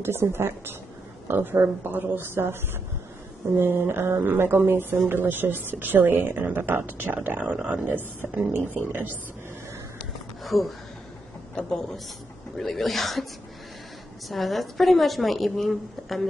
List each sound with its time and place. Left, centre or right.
0.0 s a woman's voice: right
3.5 s a woman's voice: right
7.3 s speech: right
10.4 s a woman's voice: centre
14.3 s a woman's voice: centre